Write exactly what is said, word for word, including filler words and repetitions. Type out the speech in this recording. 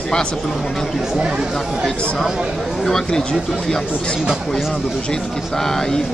Passa pelo momento incômodo da competição. Eu acredito que a torcida apoiando do jeito que está aí.